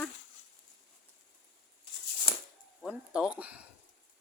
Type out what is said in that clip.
ฝนตก